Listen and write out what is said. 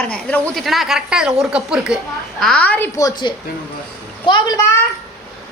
பாருங்க, இதில் ஊற்றிட்டேன்னா கரெக்டாக இதில் ஒரு கப்பு இருக்குது. ஆறி போச்சு. கோகுல் வா.